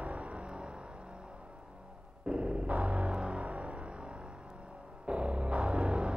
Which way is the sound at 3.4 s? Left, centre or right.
Right.